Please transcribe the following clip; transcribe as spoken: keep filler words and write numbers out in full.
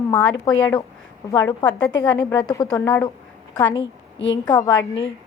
మారిపోయాడు. వాడు పద్ధతిగానే బ్రతుకుతున్నాడు. కానీ ఇంకా వాడిని.